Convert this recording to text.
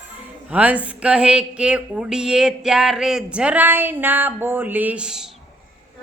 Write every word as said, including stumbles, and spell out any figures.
હંસ કહે કે ઉડીએ ત્યારે જરાય ના બોલીશ.